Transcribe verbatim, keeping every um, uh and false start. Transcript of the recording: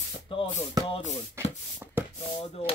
تعادل تعادل تعادل.